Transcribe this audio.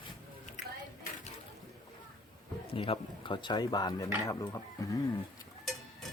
นี่ครับเขาใช้บานแบบนี้นะครับดูครับ